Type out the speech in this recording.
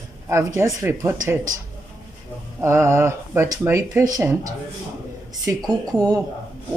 I've just reported, but my patient, Sikuku.